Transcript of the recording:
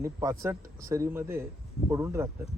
आणि पाचट सरीमध्ये पडून राहतं.